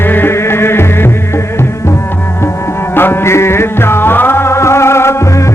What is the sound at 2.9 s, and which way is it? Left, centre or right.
Music, left.